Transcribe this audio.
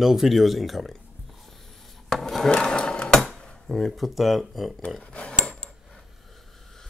No videos incoming. Okay, let me put that, oh, wait.